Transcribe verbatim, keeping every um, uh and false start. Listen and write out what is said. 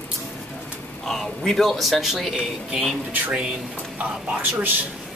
Uh, we built essentially a game to train uh, boxers.